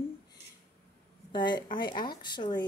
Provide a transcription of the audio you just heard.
But I actually